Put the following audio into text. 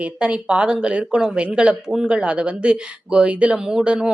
எத்தனை பாதங்கள் இருக்கணும், வெண்கல பூண்கள் அதை வந்து இதில் மூடணும்.